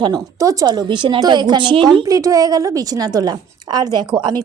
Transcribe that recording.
তো চলো বিছানাটা গুছিয়ে কমপ্লিট হয়ে গেল বিছানা তোলা। আর দেখো আমি।